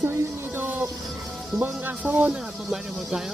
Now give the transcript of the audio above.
소윤이도 뭔가 소원을 한번 말해볼까요?